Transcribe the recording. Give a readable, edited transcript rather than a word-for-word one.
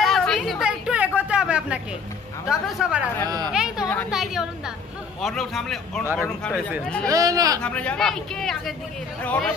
অভিজিৎ, একটু এগোতে হবে আপনাকে, তবে সবার আসবে। এই তো অরুণ দা, এই যে অরুণ দা। অর্ণব সামনে, অর্ণব সামনে যা, সামনে যা। এই কে আগের দিকে? আরে অর্ণব।